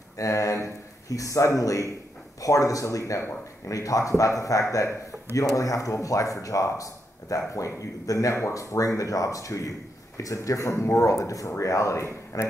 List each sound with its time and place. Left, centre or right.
0.2 s speech: left